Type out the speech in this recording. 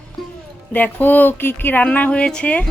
দেখো কি কি রান্না হয়েছে।